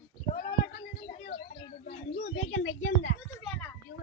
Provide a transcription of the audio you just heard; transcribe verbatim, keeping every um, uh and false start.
দেখেন।